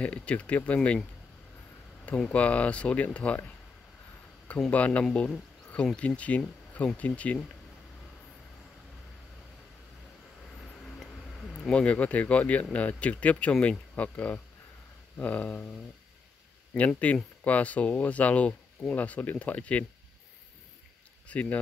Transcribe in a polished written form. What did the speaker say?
Hệ trực tiếp với mình thông qua số điện thoại 0354 099 099. Mọi người có thể gọi điện trực tiếp cho mình hoặc nhắn tin qua số Zalo cũng là số điện thoại trên. Xin.